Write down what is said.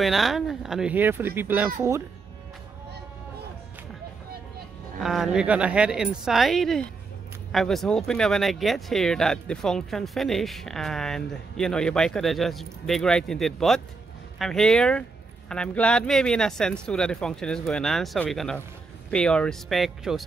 Going on, and we're here for the people and food, and we're gonna head inside. I was hoping that when I get here that the function finish and you know your bike could have just dig right into it, but I'm here and I'm glad maybe in a sense too that the function is going on, so we're gonna pay our respect, show some.